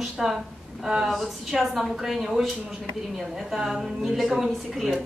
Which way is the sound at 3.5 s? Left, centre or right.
Centre.